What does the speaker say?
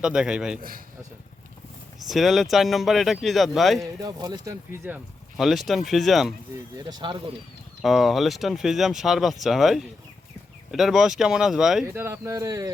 দেখাই ভাই। আচ্ছা। সিরিয়ালের 4 নম্বর, এটা কি জাত ভাই? এটা হলস্টাইন ফ্রিজিয়ান। Holstein Friesian. জি জি, এটা ষাঁড় গরু। ও, হলস্টাইন ফ্রিজিয়ান ষাঁড় বাচ্চা ভাই। এটার বয়স কেমন আছে ভাই? এটার আপনার